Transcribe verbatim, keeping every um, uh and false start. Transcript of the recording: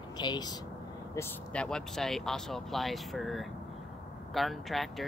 Case. This that website also applies for garden tractors.